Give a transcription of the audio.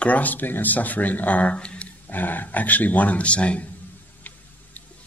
Grasping and suffering are actually one and the same.